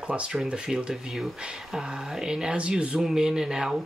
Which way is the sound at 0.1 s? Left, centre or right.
Right.